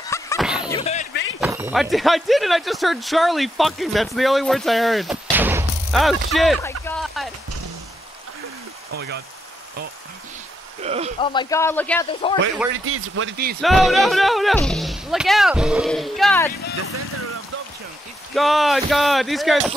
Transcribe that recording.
You heard me? I didn't. I just heard Charlie fucking. That's the only words I heard. Oh, shit. Oh my god. Oh my god. Oh. Oh my god, look out, there's horses. Wait, where it is? What it is? No, no, no, no. Look out. God. The center of abduction is God, God, these guys